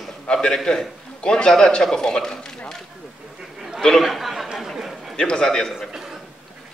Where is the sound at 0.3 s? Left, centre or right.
Centre.